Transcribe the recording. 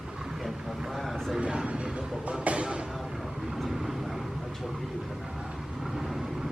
อย่างคำว่าสยามเนี่ยเขาบอกว่าเขาเล่าข้าวหอมจริงๆหรือเปล่าว่าชนที่อยู่กับน้ำ